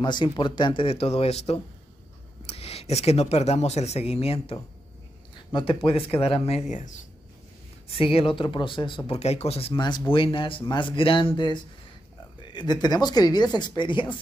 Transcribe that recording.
Más importante de todo esto es que no perdamos el seguimiento. No te puedes quedar a medias. Sigue el otro proceso porque hay cosas más buenas, más grandes. Tenemos que vivir esa experiencia.